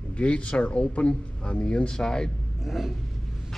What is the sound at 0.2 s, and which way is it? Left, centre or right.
Speech, left.